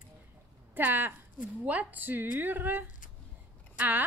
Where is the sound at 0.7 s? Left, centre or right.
Right.